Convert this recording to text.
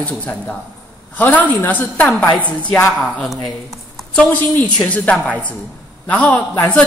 组成的。核糖体呢是蛋白质加 RNA，中心粒全是蛋白质，然后染色。